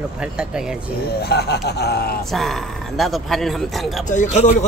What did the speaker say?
발 닦아야지. 자, 나도 발을 한번 담가. 자, 이거 걷어 올려.